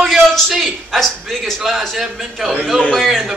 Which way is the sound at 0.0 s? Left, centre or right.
Centre.